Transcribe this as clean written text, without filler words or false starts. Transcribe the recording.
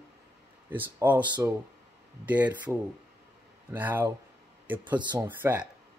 is also dead food and how it puts on fat.